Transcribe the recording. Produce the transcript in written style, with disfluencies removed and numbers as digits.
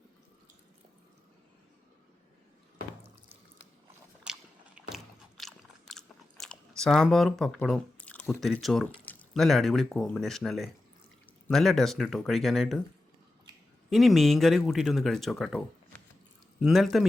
സാമ്പാറും പപ്പടവും കുത്തരിച്ചോറും നല്ല അടിപൊളി കോമ്പിനേഷൻ അല്ലേ? നല്ല ടേസ്റ്റ് കിട്ടോ കഴിക്കാനായിട്ട്. ഇനി മീൻകറി കൂട്ടിയിട്ടൊന്ന് കഴിച്ചു നോക്കാം കേട്ടോ. ഇന്നലത്തെ.